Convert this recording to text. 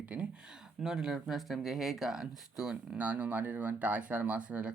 ಇಡ್ತೀನಿ. ನೋಡಿ ಫ್ರೆಂಡ್ಸ್, ನಿಮಗೆ ಹೇಗೆ ಅನಿಸ್ತು ನಾನು ಮಾಡಿರುವಂಥ ಆಷಾಢ ಮಾಸದ.